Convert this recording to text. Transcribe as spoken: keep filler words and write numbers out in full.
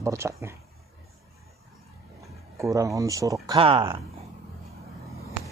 Bercaknya. Kurang unsur K.